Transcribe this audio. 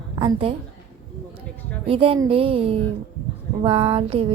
అంతే. ఇదండి వాళ్ళ.